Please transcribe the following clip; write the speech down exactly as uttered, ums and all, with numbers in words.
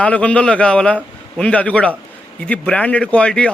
నాలుగు వందల్లో కావాలా? ఉంది అది కూడా. ఇది బ్రాండెడ్ క్వాలిటీ.